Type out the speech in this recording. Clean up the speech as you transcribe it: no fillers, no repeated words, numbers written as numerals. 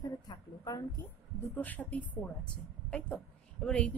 থাকলো, কারণ কি দুটোর সাথেই 4 আছে, তাই তো? এবার এই।